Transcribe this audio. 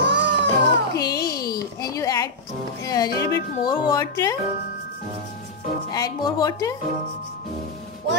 Okay, and you add a little bit more water. Add more water.